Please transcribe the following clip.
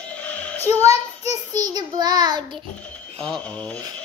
She wants to see the vlog. Uh-oh.